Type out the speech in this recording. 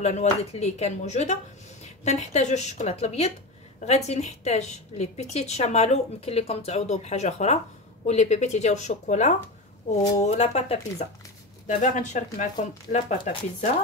ولا noisette اللي كان موجودة. تنحتاجو الشوكولاط الأبيض، غادي نحتاج les petits chamallows، يمكن لكم تعوضوا بحاجة أخرى، و les pépites ديال الشوكولا و la pâte à pizza. دابا غنشارك معكم la pâte à pizza.